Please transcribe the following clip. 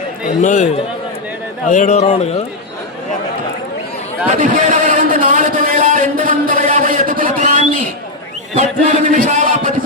ఉన్నది 17వ రౌండ్ కదా. 17వ రౌండ్ 4250 అడుగుల దూరాన్ని 13 నిమిషాల 10.